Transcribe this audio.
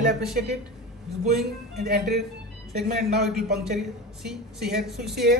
Appreciate it. It's going in the anterior segment and now it will puncture. See here, see here.